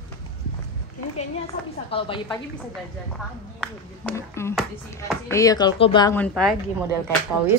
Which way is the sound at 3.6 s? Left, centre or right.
Centre.